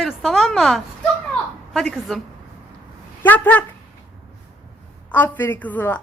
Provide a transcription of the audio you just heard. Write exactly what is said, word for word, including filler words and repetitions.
Tamam mı? Tamam. Hadi kızım. Yaprak. Aferin kızıma.